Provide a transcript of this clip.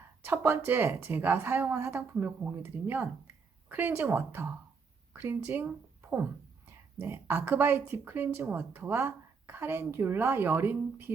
첫 번째 제가 사용한 화장품을 공유드리면 클렌징 워터, 클렌징 폼, 네, 아크바이 딥 클렌징 워터와 카렌듈라 여린